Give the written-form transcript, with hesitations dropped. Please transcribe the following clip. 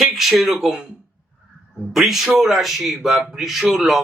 ঠিক সেই রকম বৃষ রাশি বা বৃষ।